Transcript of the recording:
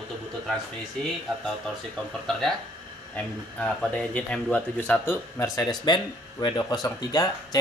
Butuh transmisi atau torsi konverternya, kode engine M271 Mercedes-Benz W203 C.